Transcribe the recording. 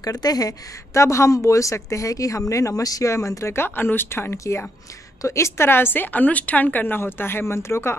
करते हैं तब हम बोल सकते हैं कि हमने नमः शिवाय मंत्र का अनुष्ठान किया। तो इस तरह से अनुष्ठान करना होता है, मंत्रों का।